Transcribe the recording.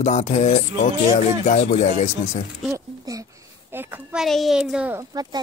दांत है। ओके, अब एक गायब हो जाएगा इसमें से। एक ऊपर ये दो पत्ता।